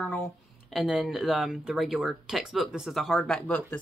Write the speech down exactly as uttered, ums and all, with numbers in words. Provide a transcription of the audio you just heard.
And then um, the regular textbook. This is a hardback book. This